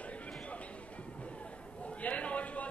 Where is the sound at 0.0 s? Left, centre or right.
Left.